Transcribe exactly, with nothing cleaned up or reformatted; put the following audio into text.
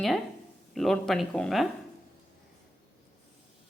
நீங்கள் லோட் பண்ணிக்கோங்க.